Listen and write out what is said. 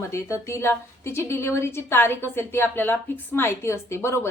तर तिला तिची डिलिव्हरीची तारीख असेल ती आपल्याला फिक्स माहिती असते, बरोबर.